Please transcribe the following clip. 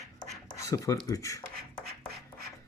0 3.